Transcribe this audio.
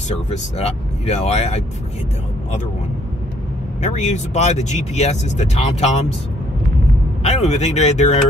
Service. You know, I forget the other one. Remember you used to buy the GPSs, the TomToms? I don't even think they're